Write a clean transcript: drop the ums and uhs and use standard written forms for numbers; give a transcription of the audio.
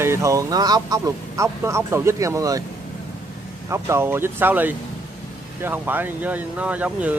Thì thường nó ốc đầu vít nha mọi người, ốc đầu vít 6 ly chứ không phải nó giống như.